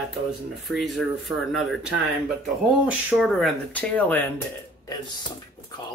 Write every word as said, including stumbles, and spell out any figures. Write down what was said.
Got those in the freezer for another time, but the whole shorter end, the tail end, as some people call